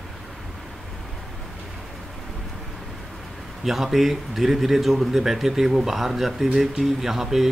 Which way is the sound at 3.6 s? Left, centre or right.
Centre.